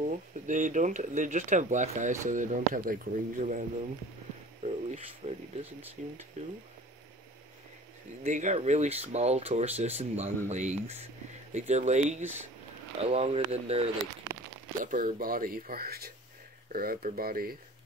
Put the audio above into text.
They just have black eyes, so they don't have like rings around them. Or at least Freddy doesn't seem to. They got really small torsos and long legs. Like their legs are longer than their like upper body part. Or upper body.